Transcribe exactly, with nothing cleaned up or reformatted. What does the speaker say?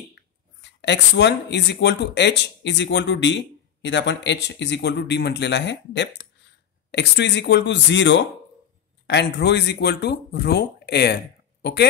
X one is equal to H is equal to D. इथे आपण H is equal to D म्हटलेलं आहे depth. X two is equal to zero and rho is equal to rho air. Okay.